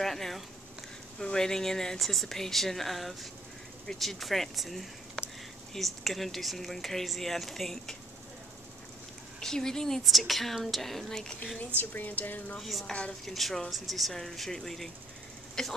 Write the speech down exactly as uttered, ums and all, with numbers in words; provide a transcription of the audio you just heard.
Right now, we're waiting in anticipation of Richard Franson. He's gonna do something crazy, I think. He really needs to calm down. Like, he needs to bring it down an awful lot. He's out of control since he started retreat leading. If